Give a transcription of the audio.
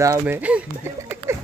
जाम है।